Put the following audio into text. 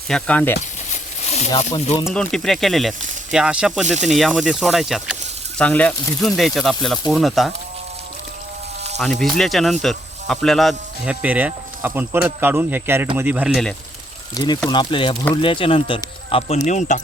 ह्या कांड्या ज्या आपण दोन दोन टिपऱ्या केलेल्या आहेत त्या अशा पद्धतीने यामध्ये सोडायच्यात, चांगल्या भिजून द्यायच्यात आपल्याला पूर्णतः. आणि भिजल्याच्या नंतर आपल्याला ह्या पेऱ्या आपण परत काढून ह्या कॅरेटमध्ये भरलेल्या आहेत, जेणेकरून आपल्याला ह्या भरल्याच्या नंतर आपण नेऊन टाक.